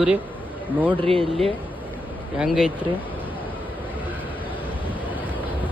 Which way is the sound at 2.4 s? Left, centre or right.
Centre.